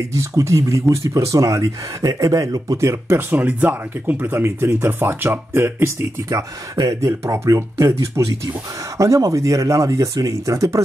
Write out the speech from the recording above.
Discutibili gusti personali, è bello poter personalizzare anche completamente l'interfaccia estetica del proprio dispositivo. Andiamo a vedere la navigazione internet. È